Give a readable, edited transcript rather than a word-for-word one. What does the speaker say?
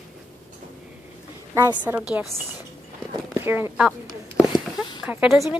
Nice little gifts. If you're in, oh, Cracker doesn't even.